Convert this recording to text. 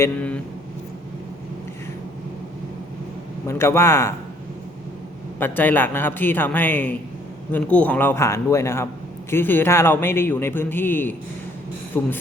น เหมือนกับว่า ปัจจัยหลักนะครับที่ทำให้เงินกู้ของเราผ่านด้วยนะครับ คือถ้าเราไม่ได้อยู่ในพื้นที่ สุ่ม